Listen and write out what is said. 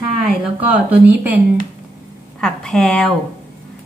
ช่แล้วก็ตัวนี้เป็น ผักแพรว